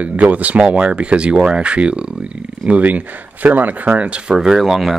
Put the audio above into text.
Go with a small wire because you are actually moving a fair amount of current for a very long amount.